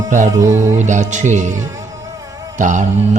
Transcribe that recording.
রোদ আছে তার।